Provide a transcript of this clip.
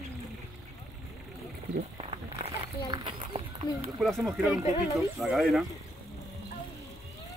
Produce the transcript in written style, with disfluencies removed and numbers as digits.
Después la hacemos girar un poquito la cadena.